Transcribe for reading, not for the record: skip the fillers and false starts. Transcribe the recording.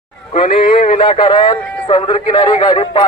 कोणीही विनाकारण समुद्रकिनारी गाडी.